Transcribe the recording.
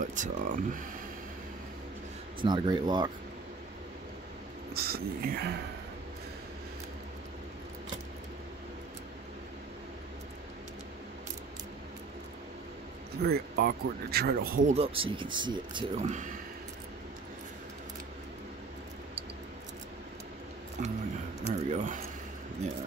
But it's not a great lock. Let's see. It's very awkward to try to hold up so you can see it too. Oh my god, there we go. Yeah.